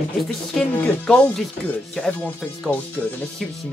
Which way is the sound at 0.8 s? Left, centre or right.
Centre.